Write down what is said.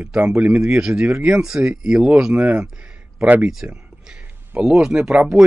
Там были медвежьи дивергенции и ложное пробитие. Ложный пробой